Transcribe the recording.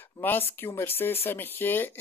Más que un Mercedes AMG.